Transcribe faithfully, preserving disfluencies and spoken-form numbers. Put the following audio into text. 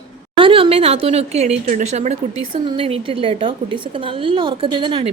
ഞാനും അമ്മയും നാത്തൂനും ഒക്കെ എണീറ്റുണ്ട്. പക്ഷെ നമ്മുടെ കുട്ടീസൊന്നും എണീറ്റില്ല കേട്ടോ. കുട്ടീസൊക്കെ നല്ല ഉറക്കത്തിൽ തന്നെയാണ്.